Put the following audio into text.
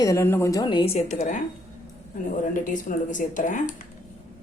இதில் இன்னும் கொஞ்சம் நெய் சேர்த்துக்கிறேன். ஒரு 2 டீஸ்பூன் அளவுக்கு சேர்த்துறேன்.